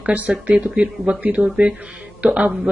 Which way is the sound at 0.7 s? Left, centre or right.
Right.